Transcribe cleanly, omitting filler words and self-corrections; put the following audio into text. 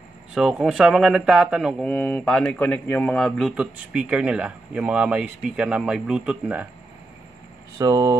So kung sa mga nagtatanong kung paano i-connect yung mga Bluetooth speaker nila, yung mga may speaker na may Bluetooth na. So